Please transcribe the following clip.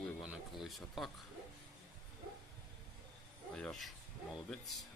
Були вони колись отак. А я ж молодець.